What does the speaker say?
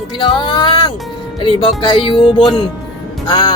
พี่น้อง อันนี้บ่าวไก่อยู่บน